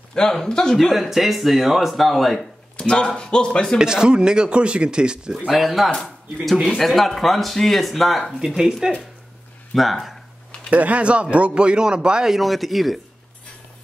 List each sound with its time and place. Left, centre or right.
0.1 s speech: centre
0.9 s speech: centre
2.8 s speech: left
3.7 s speech: centre
5.5 s speech: centre
8.5 s speech: centre
9.8 s speech: centre
10.7 s speech: right
12.3 s speech: centre